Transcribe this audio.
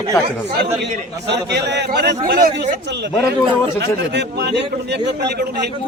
Sir, गेले बऱ्याच बऱ्याच दिवसात चाललं. बऱ्याच वर्ष चालले. ते पाणी इकडून एक पलीकडून हे.